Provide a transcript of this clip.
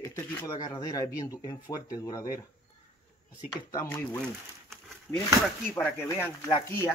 Este tipo de agarradera es bien fuerte, duradera. Así que está muy bueno. Miren por aquí para que vean la Kia.